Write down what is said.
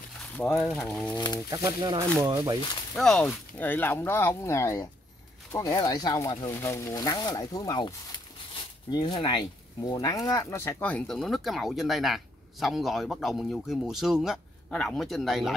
Bởi thằng cắt mít nó nói mưa nó bị. Rồi, vậy là ông đó không nghề. Có nghĩa tại sao mà thường thường mùa nắng nó lại thối màu như thế này. Mùa nắng á, nó sẽ có hiện tượng nó nứt cái màu trên đây nè. Xong rồi bắt đầu nhiều khi mùa sương á, nó động ở trên đây lại.